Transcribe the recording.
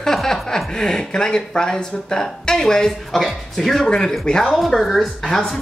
Can I get fries with that? Anyways, okay, so here's what we're gonna do. We have all the burgers, I have some